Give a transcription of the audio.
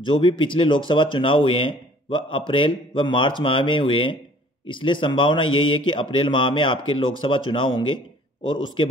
जो भी पिछले लोकसभा चुनाव हुए हैं वह अप्रैल व मार्च माह में हुए हैं, इसलिए संभावना यही है कि अप्रैल माह में आपके लोकसभा चुनाव होंगे और उसके।